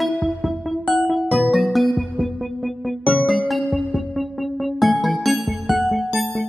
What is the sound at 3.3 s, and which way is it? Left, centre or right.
Music, centre.